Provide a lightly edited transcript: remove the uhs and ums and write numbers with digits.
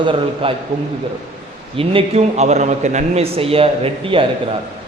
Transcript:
சகோதரர்களுக்காய் பொங்குகிறது. இன்னைக்கும் அவர் நமக்கு நன்மை செய்ய ரெடியா இருக்கிறார்.